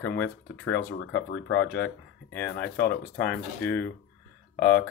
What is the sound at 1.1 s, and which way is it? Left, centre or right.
Speech, left.